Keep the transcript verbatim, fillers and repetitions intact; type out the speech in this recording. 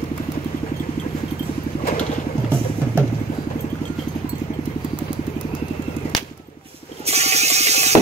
(no speech)